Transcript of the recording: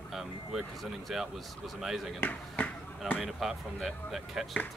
Worked his innings out was amazing, and I mean, apart from that catch that